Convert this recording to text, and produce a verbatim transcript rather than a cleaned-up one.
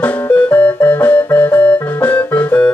(no speech)